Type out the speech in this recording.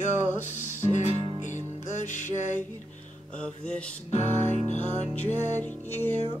You'll sit in the shade of this 900-year.